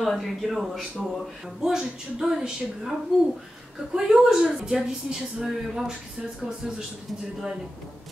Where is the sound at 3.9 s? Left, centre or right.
Centre.